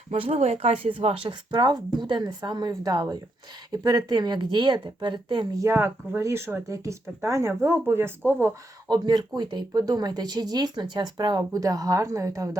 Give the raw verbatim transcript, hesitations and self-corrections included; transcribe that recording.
Можливо, якась із ваших справ буде не самою вдалою. І перед тим, як діяти, перед тим, як вирішувати якісь питання, ви обов'язково обміркуйте і подумайте, чи дійсно ця справа буде гарною та вдалою.